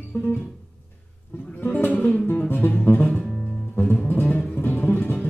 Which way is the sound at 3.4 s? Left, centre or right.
Centre.